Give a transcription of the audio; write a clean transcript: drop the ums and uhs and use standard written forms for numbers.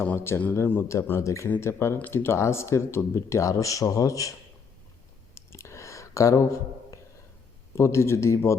আমার চ্যানেলের মধ্যে আপনারা দেখে নিতে পারেন। কিন্তু আজকের তদবিরটি আরও সহজ। কারো প্রতি যদি